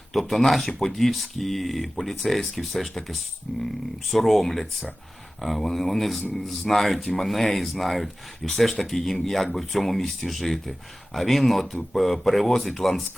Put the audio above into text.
Тобто наші подільські поліцейські все ж таки соромляться. Вони знають і мене, і знають, і все ж таки їм якби в цьому місті жити. А він от перевозить.